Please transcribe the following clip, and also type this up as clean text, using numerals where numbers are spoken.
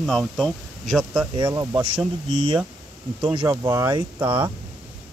Então já tá ela baixando o dia, então já vai estar.